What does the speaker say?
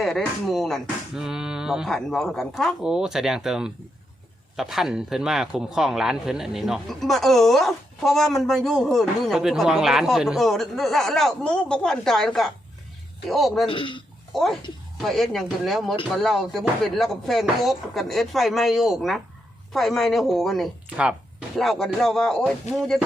ได้หมู่นั่น อืม บอกผันบอกกันครับ โอ้แสดงเติมตะพันเพิ่นมาคุ้มครองร้านเพิ่นอันนี้เนาะ มาเออ เพราะว่ามันมาอยู่เหินอยู่อย่าง เพิ่นเป็นห่วงหลานเพิ่น เออแล้วหมูบอกพันตายแล้วก็อีโอกนั่นโอ๊ยมาเอ็ดอย่างจนแล้วหมดมาเล่าแต่บ่เป็นแล้วก็แฟงอีโอกกันเอ็ดไฟไหม้อีโอกนะไฟไหม้ในโหมันนี่ ครับ เล่ากันเล่าว่าโอ๊ยหมูจะ